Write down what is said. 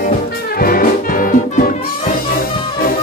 (no speech)